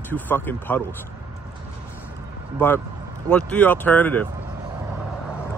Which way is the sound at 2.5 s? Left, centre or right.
Centre.